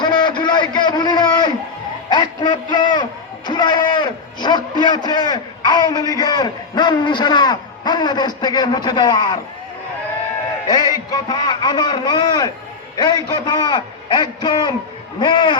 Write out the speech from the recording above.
জুলাইকে ভুলি নাই। একমাত্র জুলাইয়ের শক্তি আছে আওয়ামী লীগের নাম নিশানা বাংলাদেশ থেকে মুছে দেওয়ার। এই কথা আমার নয়, এই কথা একজন মেয়ে।